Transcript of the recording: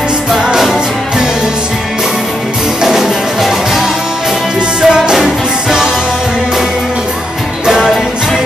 Responsibility. Just searching for something free. Got into.